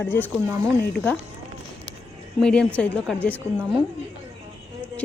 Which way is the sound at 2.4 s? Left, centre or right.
Centre.